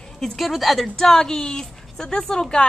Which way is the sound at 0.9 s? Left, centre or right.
Centre.